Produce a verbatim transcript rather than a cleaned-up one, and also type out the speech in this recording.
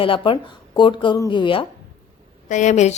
याला आपण कोट करून घेऊया. आता या मिरची.